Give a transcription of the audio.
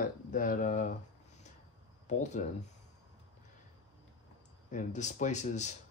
That bolt in and displaces.